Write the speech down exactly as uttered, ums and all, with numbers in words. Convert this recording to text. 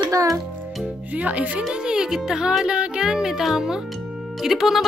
Da. Rüya, Efe nereye gitti? Hala gelmedi ama. Gidip ona